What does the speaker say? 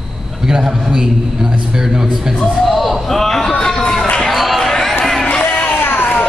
We gotta have a queen, and I spared no expenses.